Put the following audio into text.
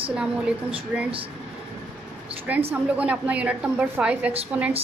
अस्सलामुअलैकुम स्टूडेंट्स, हम लोगों ने अपना unit number 5 exponents.